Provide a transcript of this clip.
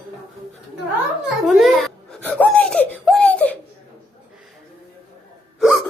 O ne? O neydi? O neydi?